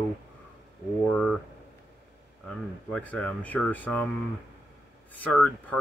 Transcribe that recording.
or like I said, I'm sure some third